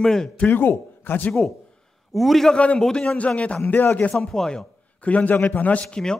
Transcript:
들고 가지고 우리가 가는 모든 현장에 담대하게 선포하여 그 현장을 변화시키며.